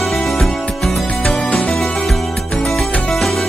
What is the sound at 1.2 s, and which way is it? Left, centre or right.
Music, left.